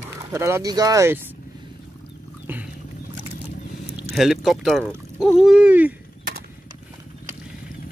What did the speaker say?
Ada lagi guys. Helikopter. Uhuy.